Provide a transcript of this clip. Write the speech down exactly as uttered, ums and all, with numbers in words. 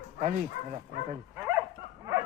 Kali, ada, kali.